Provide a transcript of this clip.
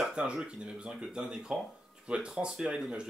Certains jeux qui n'avaient besoin que d'un écran, tu pouvais transférer l'image de